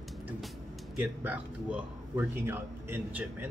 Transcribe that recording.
to get back to working out in the gym. And